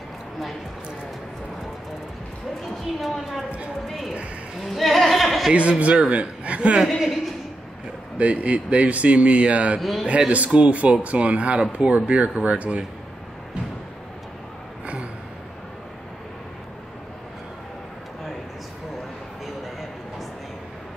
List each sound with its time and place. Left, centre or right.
3.0 s a woman's voice: centre
4.6 s a sound: centre
5.5 s speech: right
8.2 s speech: right
9.8 s a woman's voice: centre
10.0 s speech: right